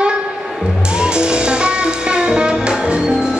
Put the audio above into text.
(no speech)